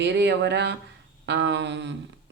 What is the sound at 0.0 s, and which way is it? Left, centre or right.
Speech, right.